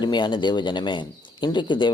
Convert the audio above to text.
அருமையான தேவஜனமே, இன்றைக்கு தேவ